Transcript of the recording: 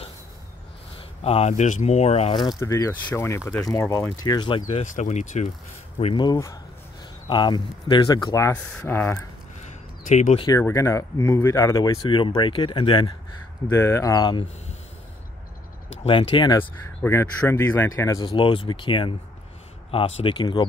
There's more, I don't know if the video is showing it, but there's more volunteers like this that we need to remove. There's a glass table here. We're gonna move it out of the way so we don't break it. And then the lantanas, we're gonna trim these lantanas as low as we can so they can grow.